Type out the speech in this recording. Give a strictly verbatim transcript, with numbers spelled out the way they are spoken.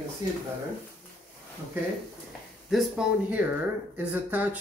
Can see it better. Okay, this bone here is attached.